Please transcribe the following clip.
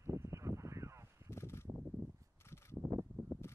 Chuck, we'll see you at home.